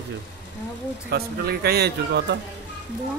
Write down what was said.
ହସ୍ପିଟାଲକେ କାଇଁ ଆଇଛୁ କହ ତ?